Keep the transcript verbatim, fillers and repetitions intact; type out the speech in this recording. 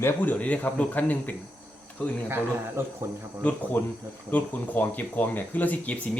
แลผู้เดียวเลยเด้ครับรถคันหนึงเป็นเขาอื่นเนี่ยเขารถ รถขนครับผม รถขน รถขน รถขนของเก็บของเนี่ยคือเราสิเก็บซีเม